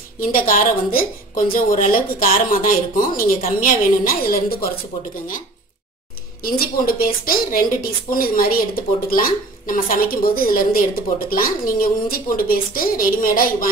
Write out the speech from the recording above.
இந்த காரம் வந்து கொஞ்சம் ஓரளவுக்கு காரமாக தான் இருக்கும். நீங்கள் கம்மியாக வேணும்னா இதிலிருந்து குறைச்சி போட்டுக்கோங்க. இஞ்சி பூண்டு பேஸ்ட்டு 2 டீஸ்பூன் இது மாதிரி எடுத்து போட்டுக்கலாம். நம்ம சமைக்கும்போது இதிலிருந்து எடுத்து போட்டுக்கலாம். நீங்கள் இஞ்சி பூண்டு பேஸ்ட்டு ரெடிமேடாக